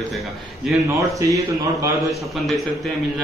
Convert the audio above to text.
रुपये का। जिन्हें नोट चाहिए तो नोट 12 256 देख सकते हैं, मिल।